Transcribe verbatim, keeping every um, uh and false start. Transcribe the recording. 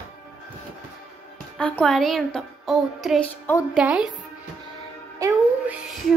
A quarenta ou três ou dez, eu.